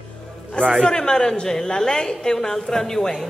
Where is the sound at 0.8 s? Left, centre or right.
Centre.